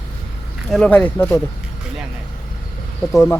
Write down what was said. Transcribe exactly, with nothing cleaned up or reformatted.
เอ้ยรถไฟดิรถตัวดิ ไปเรื่องไง รถตัวมา